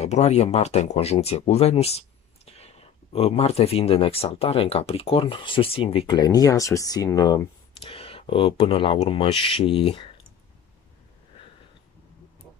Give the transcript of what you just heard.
Februarie, Marte în conjuncție cu Venus, Marte fiind în exaltare, în Capricorn, susțin viclenia, susțin până la urmă și